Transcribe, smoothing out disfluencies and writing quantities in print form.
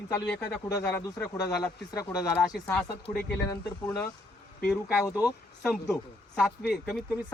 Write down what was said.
चालू एखादा खुडा झाला, दुसरा खुडा झाला, तिसरा खुडा झाला, असे 6-7 खुडे केल्यानंतर पूर्ण पेरू काय होतो? संपतो. सातवे कमीत कमी.